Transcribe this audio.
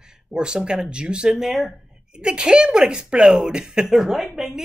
or some kind of juice in there, the can would explode, right?